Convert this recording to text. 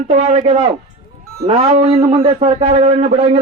ಹಂತವಾದಾವು. ನಾವು ಇನ್ನು ಮುಂದೆ ಸರ್ಕಾರಗಳನ್ನು ಬಿಡಂಗಿಲ್ಲ.